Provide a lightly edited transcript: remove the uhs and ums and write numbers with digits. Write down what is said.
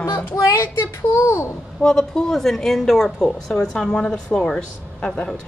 But where's the pool? Well, the pool is an indoor pool, so it's on one of the floors of the hotel.